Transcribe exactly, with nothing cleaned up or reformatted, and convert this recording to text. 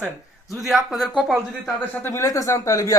যদি আপনাদের কপাল যদি তাদের সাথে মিলাইতে চান তাহলে বিয়া।